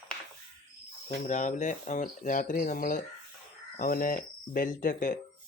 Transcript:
അപ്പം രാവിലെ അവൻ, രാത്രി നമ്മൾ അവനെ ബെൽറ്റൊക്കെ.